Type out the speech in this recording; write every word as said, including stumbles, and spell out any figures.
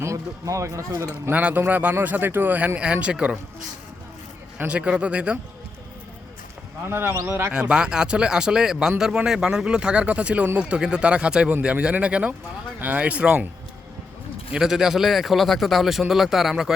মামা ভাগ্না ছবি দিলেন। না না, তোমরা বানরের সাথে একটু হ্যান্ড হ্যান্ডশেক করো, হ্যান্ডশেক করো তো দেখি তো। বানর আমার লগে রাগ। হ্যাঁ, বা- আসলে আসলে বান্দরবনে বানরগুলো থাকার কথা ছিল উন্মুক্ত, কিন্তু তারা খাঁচায় বন্দি। আমি জানি না কেন, it's wrong. এটা যদি আসলে খোলা থাকতো তাহলে সুন্দর লাগতো। আর আমরা।